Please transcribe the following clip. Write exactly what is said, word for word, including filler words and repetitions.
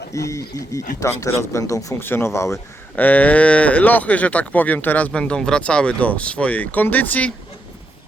I, i, i, i tam teraz będą funkcjonowały. E, lochy, że tak powiem, teraz będą wracały do swojej kondycji.